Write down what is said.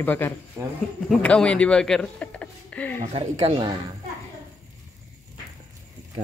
Dibakar. Kamu yang dibakar. Bakar ikan lah.